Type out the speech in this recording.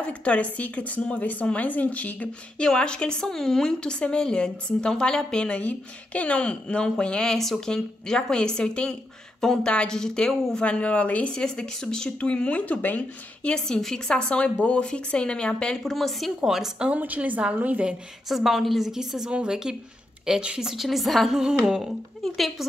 Victoria's Secret numa versão mais antiga, e eu acho que eles são muito semelhantes, então vale a pena aí. Quem não conhece ou quem já conheceu e tem vontade de ter o Vanilla Lace, esse daqui substitui muito bem. E assim, fixação é boa, fixa aí na minha pele por umas 5 horas. Amo utilizá-lo no inverno. Essas baunilhas aqui, vocês vão ver que é difícil utilizar em tempos